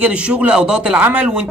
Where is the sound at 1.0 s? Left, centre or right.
Right.